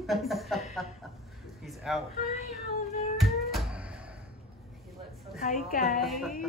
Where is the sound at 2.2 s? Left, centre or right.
Left.